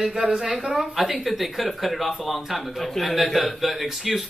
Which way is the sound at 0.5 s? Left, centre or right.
Centre.